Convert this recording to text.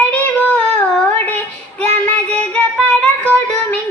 വടിവോടെ ഗമജഗ പട കൊടുമിൻ.